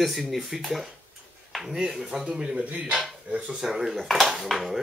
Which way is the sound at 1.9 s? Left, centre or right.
Centre.